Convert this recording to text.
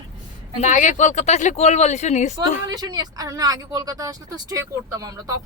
না, আগে কলকাতা আসলে কোল বালিশও নিয়ে আসতো। কোল বালিশও নিয়ে আর না, আগে কলকাতা আসলে তো স্টে করতাম আমরা তখন।